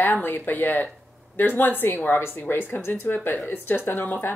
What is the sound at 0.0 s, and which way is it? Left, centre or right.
Speech, left.